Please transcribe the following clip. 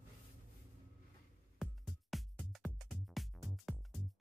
(no speech)